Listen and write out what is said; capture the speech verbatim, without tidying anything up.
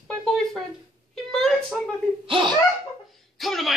My boyfriend, he murdered somebody. Come to my